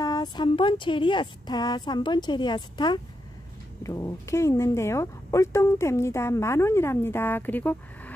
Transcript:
3번 체리아스타, 3번 체리아스타 이렇게 있는데요. 올똥됩니다. 10,000원이랍니다. 그리고